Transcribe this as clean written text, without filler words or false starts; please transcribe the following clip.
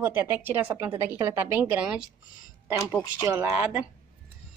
Vou ter até que tirar essa planta daqui, que ela tá bem grande. Tá um pouco estiolada.